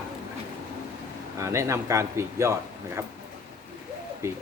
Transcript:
แนะนำการปลีกยอดนะครับ ปลีก